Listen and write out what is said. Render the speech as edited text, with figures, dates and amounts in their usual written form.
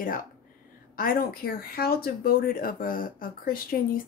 Up. I don't care how devoted of a Christian you